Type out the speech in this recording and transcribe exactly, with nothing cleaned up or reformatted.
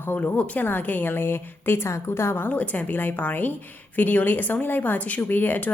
ဟုတ်လို့ဖြစ်လာခဲ့ရင်လည်းသေချာကုသပါလို့အကြံပေးလိုက်ပါတယ်။ဗီဒီယိုလေးအဆုံးထိလိုက်ပါကြည့်ရှုပေးတဲ့အတွက်။